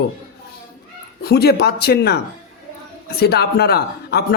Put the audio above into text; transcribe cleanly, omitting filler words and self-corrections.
খুঁজে পাচ্ছেন না, সেটা আপনারা।